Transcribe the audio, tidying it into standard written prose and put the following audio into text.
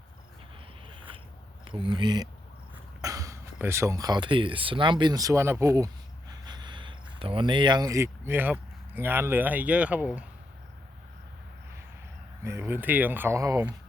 พรุ่งนี้ ไปส่งเขาที่สนามบินสุวรรณภูมิ แต่วันนี้ยังอีกนี่ครับ งานเหลือให้เยอะครับผม นี่พื้นที่ของเขาครับผม